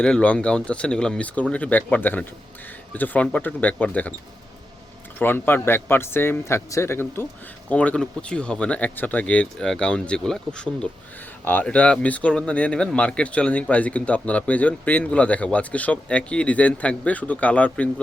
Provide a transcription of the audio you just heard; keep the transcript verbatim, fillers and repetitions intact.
Long gown চাচ্ছেন, এগুলো miss করবেন। একটু ব্যাক পার্ট দেখান, একটু হচ্ছে ফ্রন্ট পার্টটা একটু ব্যাক পার্ট দেখান। Front part back part same থাকছে। এটা কিন্তু কোমরে কোনো কুচি হবে না, এক ছাটা গের গাউন যেগুলো খুব সুন্দর। আর এটা মিস করবেন না, নিয়ে নেবেন। মার্কেট চ্যালেঞ্জিং প্রাইসে কিন্তু আপনারা পেয়ে যাবেন। প্রিন্টগুলো দেখাবো আজকে, সব একই ডিজাইন থাকবে, শুধু কালার প্রিন্টগুলো।